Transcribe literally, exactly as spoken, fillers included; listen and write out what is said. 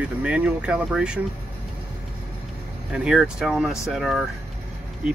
The manual calibration, and here it's telling us that our E